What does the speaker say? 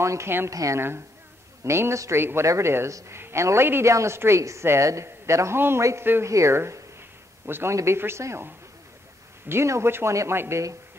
On Campana, name the street, whatever it is, and a lady down the street said that a home right through here was going to be for sale. Do you know which one it might be?